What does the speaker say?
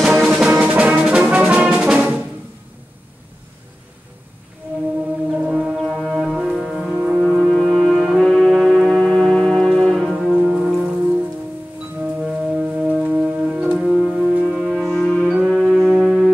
(no speech)